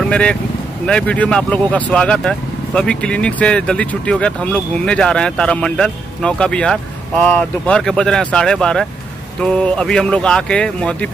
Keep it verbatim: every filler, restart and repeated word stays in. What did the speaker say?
मेरे एक नए वीडियो में आप लोगों का स्वागत है। तो अभी क्लिनिक से जल्दी छुट्टी हो गया तो हम लोग घूमने जा रहे हैं तारामंडल नौका विहार। और दोपहर के बज रहे हैं साढ़े बारह। तो अभी हम लोग आके मोहद्दीपुर।